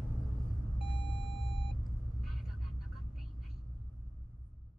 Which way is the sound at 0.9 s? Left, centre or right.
Left.